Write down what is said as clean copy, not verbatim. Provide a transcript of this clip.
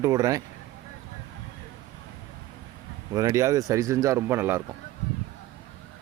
விடுறேன். உடனடியாக சரி செஞ்சால் ரொம்ப நல்லாயிருக்கும்.